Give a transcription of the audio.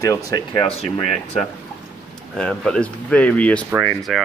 Deltec calcium reactor, but there's various brands out